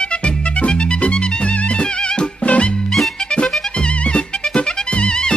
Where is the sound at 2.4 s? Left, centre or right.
Left.